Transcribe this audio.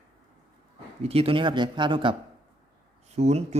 VT ตัวนี้ครับจะค่าเท่ากับ